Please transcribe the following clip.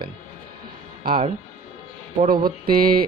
আর পরবর্তী।